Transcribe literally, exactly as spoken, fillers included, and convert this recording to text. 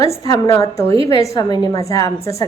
थांबणं तोही वेळ स्वामींनी माझा आमचं.